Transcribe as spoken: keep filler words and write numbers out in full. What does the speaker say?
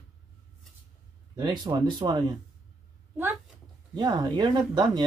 The next one, this one again. What? Yeah, you're not done yet.